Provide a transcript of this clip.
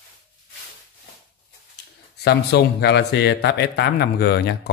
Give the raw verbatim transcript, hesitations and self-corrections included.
Samsung Galaxy Tab ét tám năm G nha.